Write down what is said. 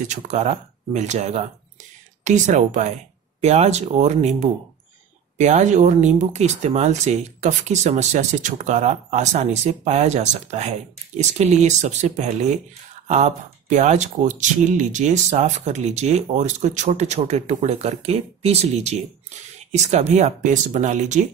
छुटकारा मिल जाएगा। तीसरा उपाय, प्याज और नींबू। प्याज और नींबू के इस्तेमाल से कफ की समस्या से छुटकारा आसानी से पाया जा सकता है। इसके लिए सबसे पहले आप प्याज को छील लीजिए, साफ कर लीजिए और इसको छोटे छोटे टुकड़े करके पीस लीजिए। इसका भी आप पेस्ट बना लीजिए।